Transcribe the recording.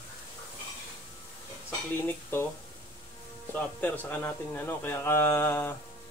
Sa clinic to. So after, saka natin ano, kaya ka.